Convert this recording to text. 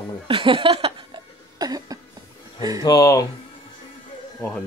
很痛，哦，很。